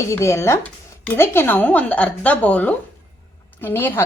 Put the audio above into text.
ಇದೆಯಲ್ಲ, ಇದಕ್ಕೆ ನಾವು ಒಂದು ಅರ್ಧ ಬೌಲು ನೀರು.